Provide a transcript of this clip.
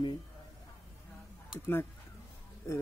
में इतना।